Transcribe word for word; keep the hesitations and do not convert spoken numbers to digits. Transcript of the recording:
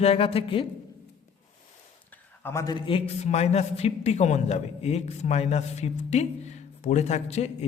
জায়গা থেকে আমাদের x minus fifty common যাবে। X minus fifty পড়ে থাকছে।